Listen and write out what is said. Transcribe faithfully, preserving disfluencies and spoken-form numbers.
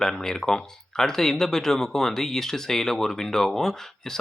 Plan பண்ணியிருக்கோம். அடுத்து இந்த பெட்ரூமுக்கும் வந்து ஈஸ்ட் சைடில் ஒரு விண்டோவும்.